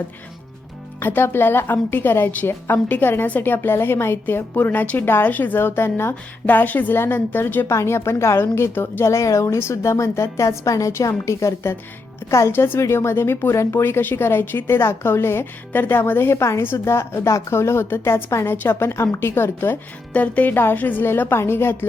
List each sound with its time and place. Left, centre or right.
0.9 s a woman's voice: left
6.4 s a woman's voice: left
7.7 s a woman's voice: left
18.5 s a woman's voice: left
20.1 s a woman's voice: left